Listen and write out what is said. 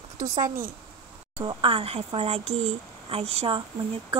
Keputusan ni. Soal Haifa lagi, Aisyah menyeka.